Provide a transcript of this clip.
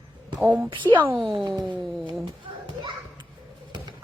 โอมเพียง